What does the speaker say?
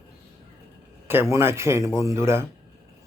কেমন আছেন বন্ধুরা?